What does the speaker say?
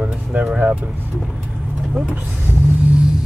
This never happens. Oops.